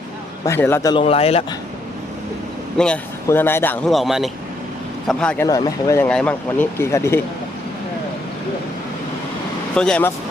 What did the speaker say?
ไปเดี๋ยวเราจะลงไลฟ์แล้ว นี่ไงคุณทนายด่างเพิ่งออกมานี่ สัมภาษณ์กันหน่อยไหมว่ายังไงมั่งวันนี้กี่คดี ส่วนใหญ่มา